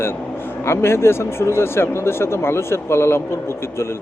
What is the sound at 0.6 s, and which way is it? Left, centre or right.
Speech, left.